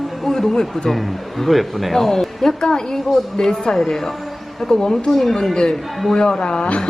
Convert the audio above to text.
이거 너무 예쁘죠? 이거 예쁘네요. 약간 이거 내 스타일이에요. 약간 웜 톤인 분들 모여라.